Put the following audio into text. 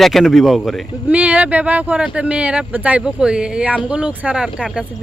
কেন বিবাহ করে? মেয়েরা ব্যবহার করাতে মেয়েরা যাইব কই? এই আমগো লোক ছাড়া আর কার কাছে?